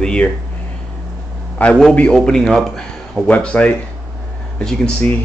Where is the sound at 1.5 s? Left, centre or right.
Centre.